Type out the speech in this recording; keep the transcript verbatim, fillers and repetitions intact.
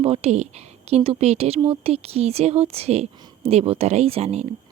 বটে, কিন্তু পেটের মধ্যে কী যে হচ্ছে দেবতারাই জানেন।